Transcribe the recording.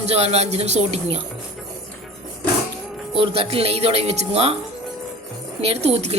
கொஞ்சம் 5 நிமிஷம் ஓட்டிக்குங்க. ஒரு தட்டில் நெய் தடவி வச்சுக்கோங்க. எடுத்து ஊற்றிக்கலாம்.